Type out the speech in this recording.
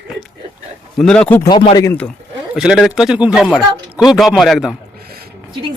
বন্ধুরা খুব ঢপ মারে কিন্তু, ওই ছেলেটা দেখতে পাচ্ছেন, খুব ঢপ মারে, খুব ঢপ মারে একদম। চিটিং।